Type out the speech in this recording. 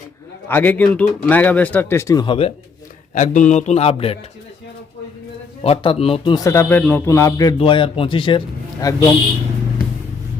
আগে কিন্তু mega বেসটার testing হবে, একদম নতুন আপডেট, অর্থাৎ নতুন সেট আপের নতুন আপডেট 2025-এর একদম।